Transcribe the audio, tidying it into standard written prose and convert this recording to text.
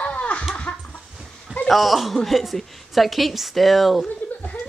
Oh, Mitzi. It's like, keep still.